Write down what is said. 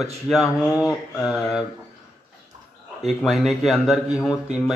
बछिया हों, 1 महीने के अंदर की हों, 3 महीने।